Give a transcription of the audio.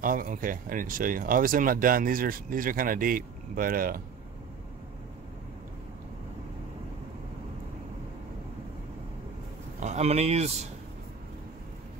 Okay, I didn't show you. Obviously, I'm not done. These are kind of deep, but I'm gonna use.